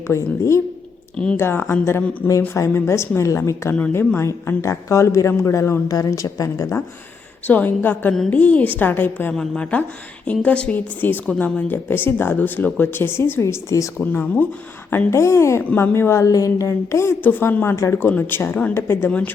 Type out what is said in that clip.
అయిపోయింది. ఇంకా అందరం మేము 5 మెంబర్స్ వెళ్ళాం ఇక్కడ నుండి. అంటే అక్క వాళ్ళు బీరంగూడలో ఉంటారని చెప్పాను కదా, సో ఇంకా అక్కడ నుండి స్టార్ట్ అయిపోయామన్నమాట. ఇంకా స్వీట్స్ తీసుకుందామని చెప్పేసి దాదూస్లోకి వచ్చేసి స్వీట్స్ తీసుకున్నాము. అంటే మమ్మీ వాళ్ళు ఏంటంటే తుఫాన్ మాట్లాడుకొని వచ్చారు. అంటే పెద్ద మనిషి.